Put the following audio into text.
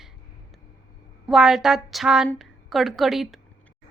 वाळतात छान कडकडीत.